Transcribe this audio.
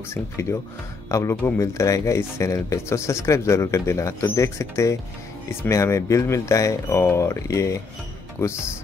Video आप लोगों को मिलता रहेगा इस चैनल पे, तो सब्सक्राइब ज़रूर कर देना। तो देख सकते हैं इसमें हमें बिल मिलता है और ये कुछ।